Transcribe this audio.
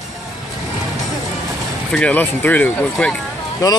Forget less than three to went quick. No, no.